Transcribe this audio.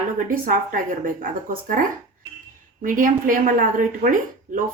ಆಲೂಗಡ್ಡೆ ಸಾಫ್ಟ್ ಆಗಿರಬೇಕು, ಅದಕ್ಕೋಸ್ಕರ ಮೀಡಿಯಮ್ ಫ್ಲೇಮಲ್ಲಾದರೂ ಇಟ್ಕೊಳ್ಳಿ, ಲೋ.